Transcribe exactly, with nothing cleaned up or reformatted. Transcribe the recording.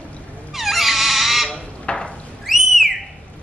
(no speech)